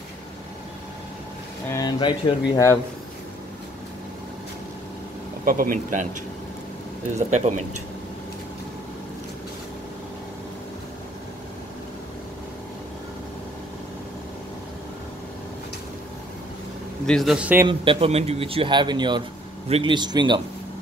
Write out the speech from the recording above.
And right here we have a peppermint plant. This is a peppermint. This is the same peppermint which you have in your Wrigley's chewing gum.